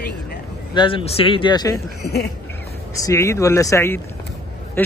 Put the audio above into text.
لازم سعيد يا شيخ؟ سعيد ولا سعيد؟